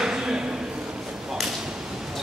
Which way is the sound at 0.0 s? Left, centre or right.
Centre.